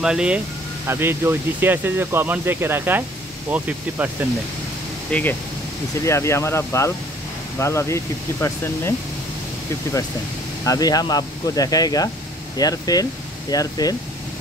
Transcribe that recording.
Normally अभी जो DCS जो कॉमन दे के रखा है वो 50% में, ठीक है। इसलिए अभी हमारा बल्ब अभी 50% में 50%। अभी हम आपको दिखाएगा एयरफेल।